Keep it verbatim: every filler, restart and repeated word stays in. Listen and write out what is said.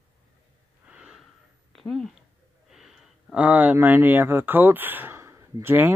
Okay. Uh, my Indianapolis Colts, James.